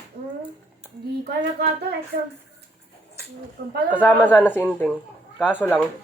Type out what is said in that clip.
Di ko na ko ato. Ito. Kasama sana si Inting. Kaso lang,